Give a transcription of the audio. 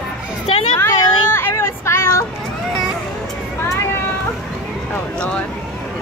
Stand up, Kylie. Everyone smile. Smile. Oh, Lord.